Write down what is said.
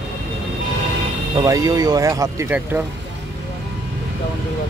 तो भाइयों यो है हाथी ट्रैक्टर।